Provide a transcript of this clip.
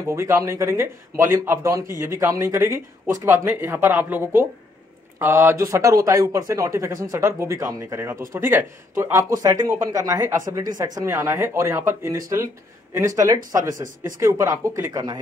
वो भी काम नहीं करेंगे, volume up down की ये भी काम नहीं करेगी। उसके बाद में यहाँ पर आप लोगों को जो शटर होता है ऊपर से नोटिफिकेशन शटर, वो भी काम नहीं करेगा दोस्तों, ठीक है। तो आपको सेटिंग ओपन करना है, एक्सेसिबिलिटी सेक्शन में आना है और यहाँ पर इंस्टॉलेड सर्विसेज इसके ऊपर आपको क्लिक करना है।